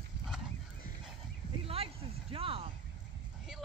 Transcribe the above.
He likes his job. He